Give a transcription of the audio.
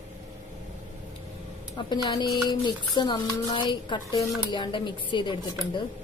അപ്പം ഞാൻ ഈ മിക്സ് നന്നായി കട്ടയൊന്നും ഇല്ലാണ്ട് മിക്സ് ചെയ്തെടുത്തിട്ടുണ്ട്.